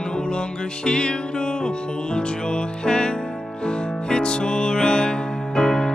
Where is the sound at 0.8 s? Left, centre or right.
Left.